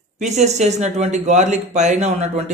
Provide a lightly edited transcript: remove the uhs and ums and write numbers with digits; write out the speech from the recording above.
pieces చేసినటువంటి garlic పైన ఉన్నటువంటి